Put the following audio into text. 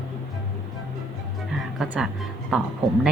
ก็จะต่อผมได้